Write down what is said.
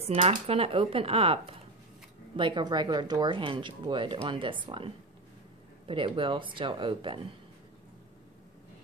It's not going to open up like a regular door hinge would on this one, but it will still open.